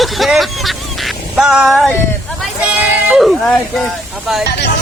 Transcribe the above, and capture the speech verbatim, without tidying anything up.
Sige. Bye! Bye-bye, sir. Bye. Okay. Bye-bye.